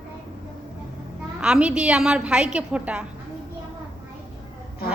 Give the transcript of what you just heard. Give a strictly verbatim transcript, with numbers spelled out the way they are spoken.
আমি দিই আমার ভাইকে ফোঁটা।